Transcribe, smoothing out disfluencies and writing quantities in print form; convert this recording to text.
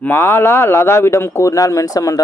மாலா லதாவிடம் கூறினால் மென்ஷன்.